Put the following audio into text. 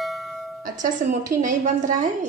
अच्छा से मुट्ठी नहीं बंध रहा है।